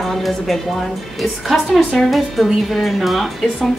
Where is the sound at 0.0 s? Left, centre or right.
Centre.